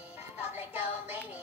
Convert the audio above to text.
Public domain.